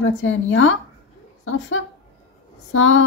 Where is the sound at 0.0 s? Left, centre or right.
Left.